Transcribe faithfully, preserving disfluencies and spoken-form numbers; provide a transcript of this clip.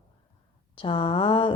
자,